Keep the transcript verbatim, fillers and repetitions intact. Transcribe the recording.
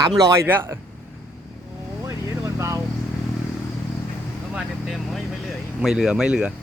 ามลอยอีกแล้ว โอ้ยดีโดนเบา ประมาณเต็มๆไม่ไม่เหลืออีก ไม่เหลือไม่เหลือ